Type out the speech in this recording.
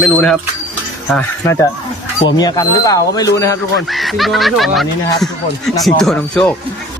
ไม่รู้นะครับ น่าจะผัวเมียกันหรือเปล่าก็ไม่รู้นะครับ ทุกคน สิงโตนำโชคประมาณนี้นะครับ ทุกคน สิงโตนำโชค